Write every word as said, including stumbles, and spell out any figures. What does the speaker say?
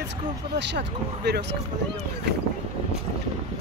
Детскую площадку «Березка» подойдем.